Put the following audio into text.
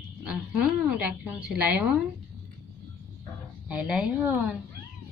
ডাক শুনছি, লায়ন, এই লায়ন।